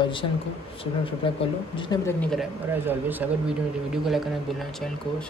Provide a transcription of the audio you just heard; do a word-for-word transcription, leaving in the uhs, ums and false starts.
Channel को subscribe कर लो जिसने अभी तक नहीं करा है। और एज ऑलवेज अगर वीडियो में तो वीडियो को लाइक करना भूलना, चैनल को।